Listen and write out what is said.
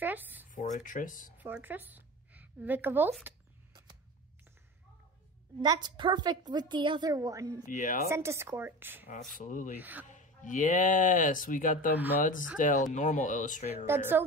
Fortress. Fortress. Vikavolt. That's perfect with the other one. Yeah. Centiskorch. Absolutely. Yes, we got the Mudsdale normal Illustrator. That's so